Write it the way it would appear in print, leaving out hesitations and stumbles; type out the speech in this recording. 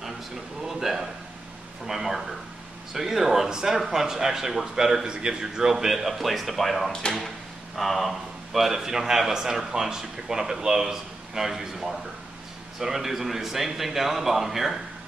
I'm just going to put a little dab for my marker. So either or, the center punch actually works better because it gives your drill bit a place to bite onto. But if you don't have a center punch, you pick one up at Lowe's, you can always use a marker. So what I'm going to do is I'm going to do the same thing down on the bottom here.